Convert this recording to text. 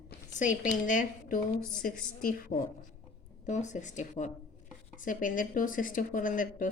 So இப்போ இந்த 264, 264. So இப்போ இந்த 264, இந்த டூ.